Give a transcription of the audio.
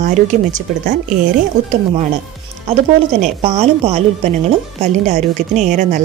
ആരോഗ്യം മെച്ചപ്പെടുത്താൻ ഏറെ ഉത്തമമാണ്. അതുപോലെ തന്നെ പാലും പാലുൽപ്പന്നങ്ങളും പല്ലിൻ്റെ ആരോഗ്യത്തിന് ഏറെ നല്ല.